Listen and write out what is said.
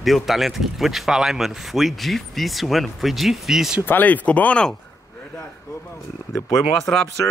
Deu talento aqui, vou te falar, hein, mano. Foi difícil, mano. Foi difícil. Fala aí, ficou bom ou não? Verdade, ficou bom. Depois mostra lá pro seu